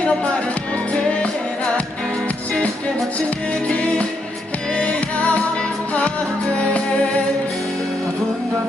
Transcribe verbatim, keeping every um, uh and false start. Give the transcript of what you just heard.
이런 말을 못해. 난 쉽게 멋진 얘기 해야 하는데. 화분과.